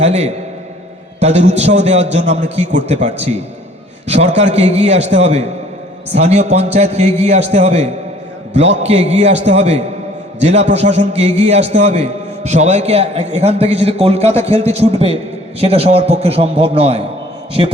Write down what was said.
খেলে তাদের উৎসাহ দেওয়ার জন্য আমরা কি করতে পারছি? সরকারকে এগিয়ে আসতে হবে, স্থানীয় পঞ্চায়েতকে এগিয়ে আসতে হবে, ব্লককে এগিয়ে আসতে হবে, জেলা প্রশাসনকে এগিয়ে আসতে হবে। সবাইকে এখান থেকে যদি কলকাতা খেলতে ছুটবে, সেটা সবার পক্ষে সম্ভব নয়। সে।